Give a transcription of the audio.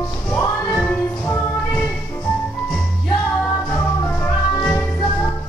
One of these mornings, you're gonna rise up.